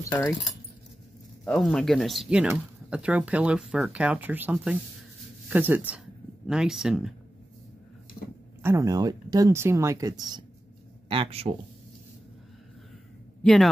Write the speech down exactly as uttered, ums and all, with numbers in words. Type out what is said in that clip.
Sorry. Oh my goodness, you know, a throw pillow for a couch or something. 'Cause it's nice and, I don't know, it doesn't seem like it's actual. You know.